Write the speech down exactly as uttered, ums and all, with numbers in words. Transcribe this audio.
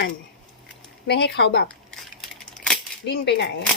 ไม่ให้เขาแบบ ดิ้นไปไหน